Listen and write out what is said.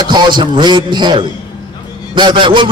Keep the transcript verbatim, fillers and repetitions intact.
Calls him red and hairy. Matter of fact, what